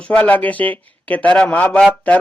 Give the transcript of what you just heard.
પૂછવા લાગે છે કે તારા મા બાપ તારું